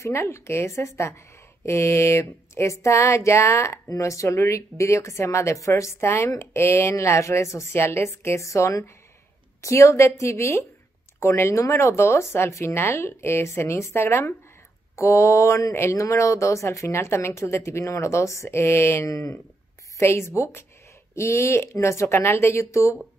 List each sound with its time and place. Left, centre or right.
0.0 s speech: left
19.0 s speech: left
20.0 s speech: left